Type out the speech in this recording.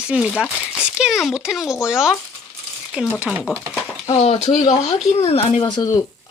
있습니다. 스캔은 못 하는 거고요. 스캔 못 하는 거. 저희가 확인은 안 해봐서도.